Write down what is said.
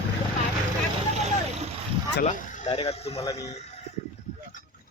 चला, डायरेक्ट आता तुम्हाला मी.